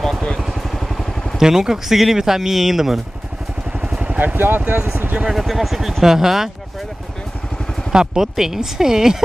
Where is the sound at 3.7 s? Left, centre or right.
Centre.